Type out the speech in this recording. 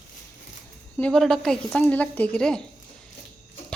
निवरडक काय की चांगली लागते की रे.